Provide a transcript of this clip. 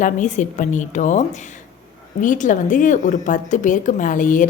எல்லாமே செட் பண்ணிட்டோம். வீட்டில் வந்து ஒரு 10 பேருக்கு மேலேயே.